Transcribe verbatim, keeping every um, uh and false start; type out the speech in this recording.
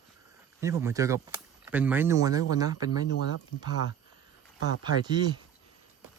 นี่ผมมาเจอกับเป็นไม้นวลนะทุกคนนะ เป็นไม้นวลนะเป็นป่า ป่าไผ่ที่